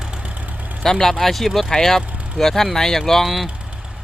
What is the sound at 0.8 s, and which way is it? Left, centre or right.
Speech, centre.